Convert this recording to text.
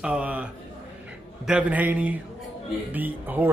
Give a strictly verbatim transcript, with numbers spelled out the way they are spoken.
Uh, Devin Haney Yeah. beat Jorge.